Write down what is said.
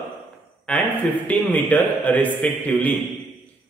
and 15 meter respectively.